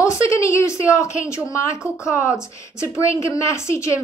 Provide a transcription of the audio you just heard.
Also going to use the Archangel Michael cards to bring a message in.